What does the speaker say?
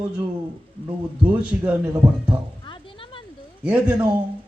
రోజు నువ్వు దోషిగా నిలబడతావు. ఆ దినమందు ఏ దినం?